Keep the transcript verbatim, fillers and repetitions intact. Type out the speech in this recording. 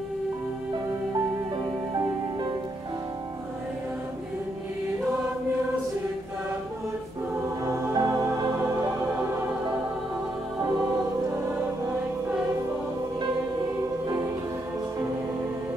I am in need of music that would falter my fretful feeling lingers.